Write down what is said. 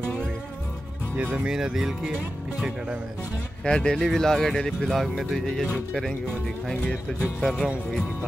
ये ज़मीन अदील की है, पीछे खड़ा मैं। खैर डेली व्लॉग है, डेली व्लॉग में तो यही है, जो करेंगे वो दिखाएंगे, तो जो कर रहा हूँ वही दिखा।